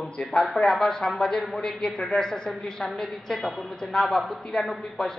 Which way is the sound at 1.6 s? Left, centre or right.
Centre.